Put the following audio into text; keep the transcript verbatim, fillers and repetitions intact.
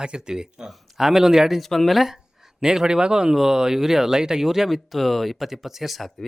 ಹಾಕಿರ್ತೀವಿ. ಆಮೇಲೆ ಒಂದು ಎರಡು ಇಂಚ್ ಬಂದಮೇಲೆ ನೇಗಿಲು ಹೊಡೆಯುವಾಗ ಒಂದು ಯೂರಿಯಾ, ಲೈಟಾಗಿ ಯೂರಿಯಾ ವಿತ್ ಇಪ್ಪತ್ತು ಇಪ್ಪತ್ತು ಸೇರಿಸಿ ಹಾಕ್ತೀವಿ.